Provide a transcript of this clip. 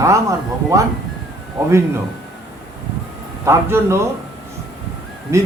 নাম আর ভগবান অভিন্ন। তার জন্য।